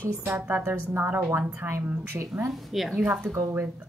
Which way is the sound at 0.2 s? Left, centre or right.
Right.